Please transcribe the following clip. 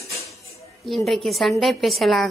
இன்றைக்கு சண்டே ஸ்பெஷலாக.